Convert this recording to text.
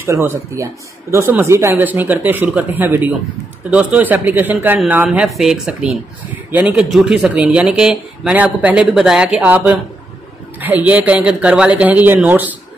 हो सकती है। तो दोस्तों मज़ीद टाइम वेस्ट नहीं करते, शुरू करते हैं वीडियो। तो दोस्तों इस एप्लीकेशन का नाम है फेक स्क्रीन, यानी कि झूठी स्क्रीन। यानी कि मैंने आपको पहले भी बताया कि आप ये कहेंगे, घर वाले कहेंगे ये नोट्स।